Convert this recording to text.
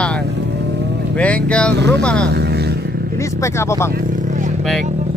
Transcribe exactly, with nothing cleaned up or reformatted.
Bengkel rumah. Ini spek apa, Bang? Spek.